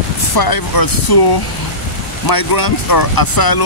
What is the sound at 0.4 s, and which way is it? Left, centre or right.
Speech, left.